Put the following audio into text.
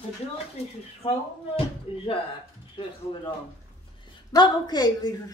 Geduld is een schone zaak, zeggen we dan. Maar oké, lieve.